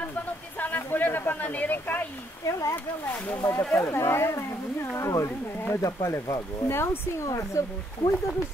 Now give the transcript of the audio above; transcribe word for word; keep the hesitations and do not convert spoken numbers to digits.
Pra não pisar na folha da bananeira e cair. Eu levo, eu levo. Não, mas dá pra levar. Levo, não. Olha, mas dá pra levar agora. Não, senhor. Seu, cuida do